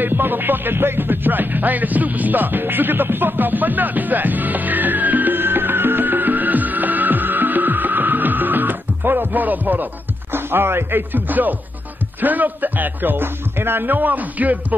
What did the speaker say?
Motherfucking basement track. I ain't a superstar, so get the fuck off my nutsack. Hold up, hold up, hold up. Alright, A2 Dope. Turn up the echo, and I know I'm good for